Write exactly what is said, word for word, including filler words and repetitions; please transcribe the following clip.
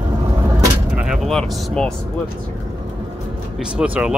And I have a lot of small splits here. These splits are a lot.